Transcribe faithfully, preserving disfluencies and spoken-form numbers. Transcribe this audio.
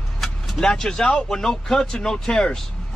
Latches out with no cuts and no tears.